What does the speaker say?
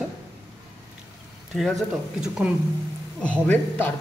ঠিক আছে, তো কিছুক্ষণ হবে তারপর।